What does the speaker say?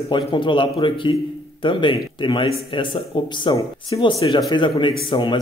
Pode controlar por aqui também. Tem mais essa opção. Se você já fez a conexão, mas